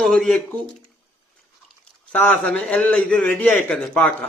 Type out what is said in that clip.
ಹುರಿಯಕ್ಕು ಸಾಸಮೆ ಎಲ್ಲ ಇದು ರೆಡಿ ಆಯ್ಕಂದೆ ಪಾಕ.